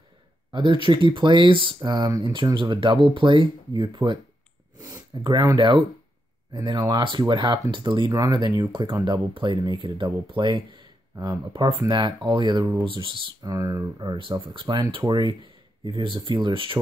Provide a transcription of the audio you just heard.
Other tricky plays, in terms of a double play, you would put a ground out, and then I'll ask you what happened to the lead runner, then you would click on double play to make it a double play. Apart from that, all the other rules are self-explanatory. If there's a fielder's choice,